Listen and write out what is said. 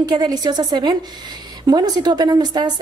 Qué deliciosas se ven. Bueno, si tú apenas me estás